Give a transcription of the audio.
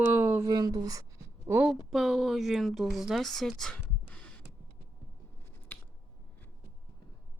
Windows Opera, Windows 10.